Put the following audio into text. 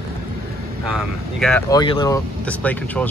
You got all your little display controls.